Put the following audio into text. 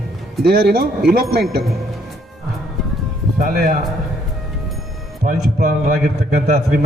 Their elopement. ಶಾಲೆಯ ಪ್ರಾಂಶುಪಾಲರಾಗಿರ್ತಕ್ಕಂಥ ಶ್ರೀಮತಿ.